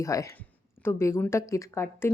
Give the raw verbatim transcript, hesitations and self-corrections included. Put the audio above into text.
হয়। তো বেগুনটা কাটতে।